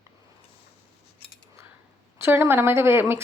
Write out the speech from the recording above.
చూడండి, మనమైతే మిక్సీ.